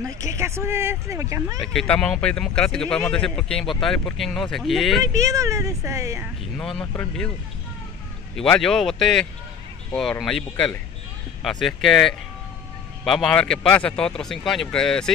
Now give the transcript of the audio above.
No, ¿qué caso es? Ya no es. Es que hoy estamos en un país democrático, sí. Podemos decir por quién votar y por quién no. Si aquí no es prohibido, le dice ella. Aquí no es prohibido. Igual yo voté por Nayib Bukele. Así es que vamos a ver qué pasa estos otros 5 años. Porque sí.